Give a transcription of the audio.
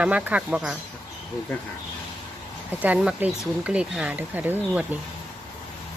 มักคักบ่ค่ะ 0 กับ 5 อาจารย์มักเลข 0 กับเลข 5 เด้อค่ะเด้อ งวดนี้